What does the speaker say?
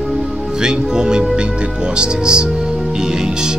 Vem como em Pentecostes e enche.